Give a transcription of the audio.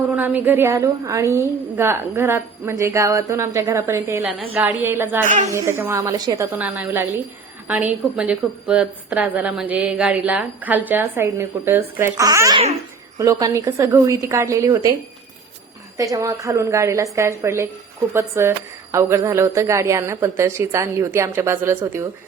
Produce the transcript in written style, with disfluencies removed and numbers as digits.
वरून आम्ही घरी आलो आणि घरात म्हणजे गावातून आमच्या घरापर्यंत यायला ना गाडी यायला जागा नाही, त्याच्यामुळे आम्हाला शेतातून आणावी लागली आणि खूप म्हणजे खूप त्रास झाला. म्हणजे गाडीला खालच्या साईडने कुठं स्क्रॅच पण पडले. लोकांनी कसं गहू ती काढलेली होते, त्याच्यामुळे खालून गाडीला स्क्रॅच पडले. खूपच अवघड झालं होतं गाडी आणणं, पण तशीच आणली होती, आमच्या बाजूलाच होती.